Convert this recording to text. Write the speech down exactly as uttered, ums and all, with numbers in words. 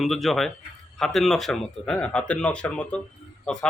সৌন্দর্য হয় হাতের নকশার মতো, হ্যাঁ, হাতের নকশার মতো।